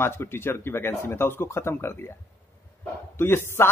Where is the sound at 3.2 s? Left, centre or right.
Left.